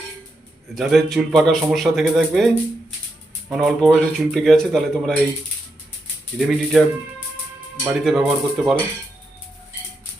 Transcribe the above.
যাদের চুল পাকার সমস্যা থেকে থাকবে, মানে অল্প বয়সে চুল পেকে আছে, তাহলে তোমরা এই রেমেডিটা বাড়িতে ব্যবহার করতে পারো।